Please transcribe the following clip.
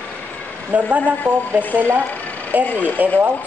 Norbanakook bezala, herri edo hauts.